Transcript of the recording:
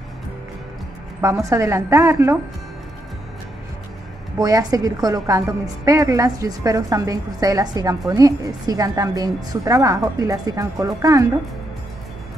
Vamos a adelantarlo. Voy a seguir colocando mis perlas. Yo espero también que ustedes las sigan poniendo, sigan también su trabajo y las sigan colocando.